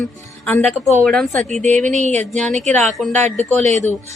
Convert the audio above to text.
అందకపోవడం సతీదేవిని యజ్ఞానికి రాకుండా అడ్డుకోలేదు.